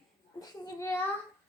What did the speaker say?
Bra.